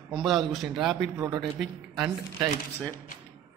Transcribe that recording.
ஒன்பதாவது question, rapid prototyping and types.